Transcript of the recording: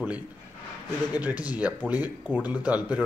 പുളി ഇതൊക്കെ ഇട്ടിട്ട് ചെയ്യുക. പുളി കൂടുതൽ താല്പര്യം.